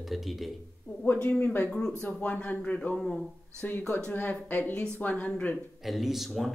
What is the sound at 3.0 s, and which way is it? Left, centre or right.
Speech, centre.